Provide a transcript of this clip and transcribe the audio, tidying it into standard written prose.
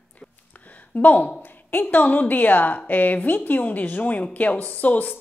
Bom, então no dia 21 de junho, que é o